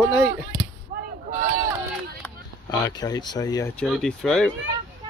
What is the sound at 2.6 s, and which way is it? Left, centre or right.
Speech, centre.